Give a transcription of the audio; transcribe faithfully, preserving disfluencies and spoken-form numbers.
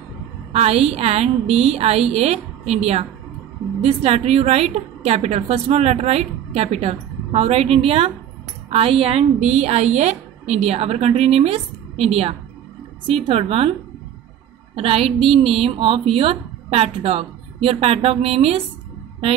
I N D I A, India. This letter you write capital. First one letter write capital. How write India? I N D I A, India. Our country name is India. See third one. Write the name of your pet dog. Your pet dog name is, write.